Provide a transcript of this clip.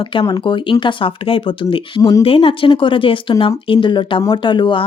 నొక్కామనుకో ఇంకా సాఫ్ట్గా అయిపోతుంది. ముందే నచ్చని కూర చేస్తున్నాం, ఇందులో టమోటాలు,